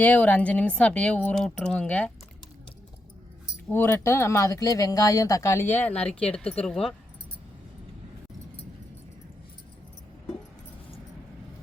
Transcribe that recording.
ஒரு 5 நிமிஷம் அப்படியே ஊற விட்டுருவோங்க. ஊறட்டும். நம்ம அதுக்குள்ளே வெங்காயம் தக்காளியை நறுக்கி எடுத்துக்கிருவோம்.